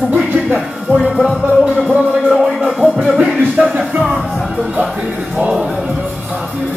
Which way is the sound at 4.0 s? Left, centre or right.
Centre.